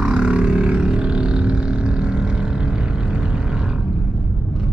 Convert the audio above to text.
(no speech)